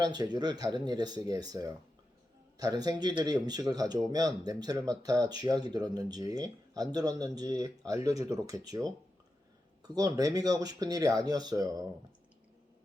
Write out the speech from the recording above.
재주를 다른 일에 쓰게 했어요. 다른 생쥐들이 음식을 가져오면 냄새를 맡아 쥐약이 들었는지 안 들었는지 알려주도록 했지요. 그건 레미가 하고 싶은 일이 아니었어요.